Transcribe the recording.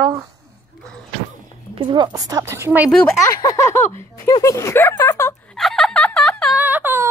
Baby girl, stop touching my boob. Ow! Baby girl! Ow!